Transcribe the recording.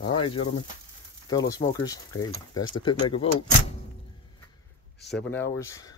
All right, gentlemen, fellow smokers, hey, that's the Pitmaker Volt. 7 hours.